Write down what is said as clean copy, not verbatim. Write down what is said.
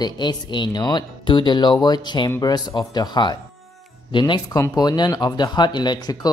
The SA node to the lower chambers of the heart. The next component of the heart electrical